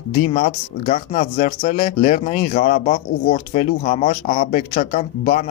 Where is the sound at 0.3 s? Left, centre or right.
Centre.